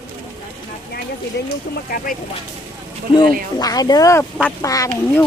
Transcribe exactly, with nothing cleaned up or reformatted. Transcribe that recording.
ขนาดยางยังสิได้ยุ่งขึ้นมากัดไว้เถอะวะ ยุงหลายเด้อปัดป่านี่ยุง.